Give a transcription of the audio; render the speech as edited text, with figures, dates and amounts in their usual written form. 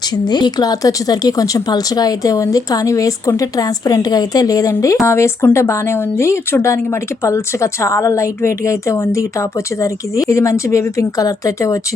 వచ్చింది. ఈ క్లాత్ వచ్చేసరికి కొంచెం పల్చగా అయితే ఉంది, కానీ వేసుకుంటే ట్రాన్స్పరెంట్ గా అయితే లేదండి. వేసుకుంటే బానే ఉంది. చూడ్డానికి మటుకి పల్చగా చాలా లైట్ వెయిట్ గా అయితే ఉంది ఈ టాప్ వచ్చేసరికి. ఇది మంచి baby pink colour తో అయితే వచ్చింది.